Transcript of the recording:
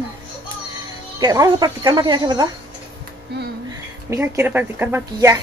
Que vamos a practicar maquillaje, ¿verdad? Mi hija quiere practicar maquillaje.